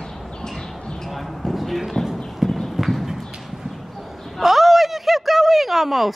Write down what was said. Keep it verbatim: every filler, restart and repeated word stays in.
One, two. Oh, and you kept going almost.